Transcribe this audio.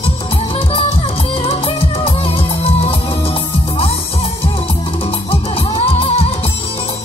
හැමදාමත් පෙරුම් පෙරුවෙන්මයි. ආතල් රෝගම් ඔබ හා.